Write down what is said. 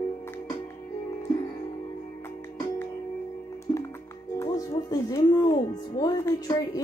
What's with these emeralds? Why do they trade